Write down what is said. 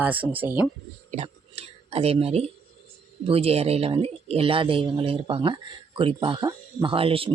வாசம் செய்யும் இடம். அதே மாதிரி பூஜை அறையில் வந்து எல்லா தெய்வங்களும் இருப்பாங்க. குறிப்பாக மகாலட்சுமி.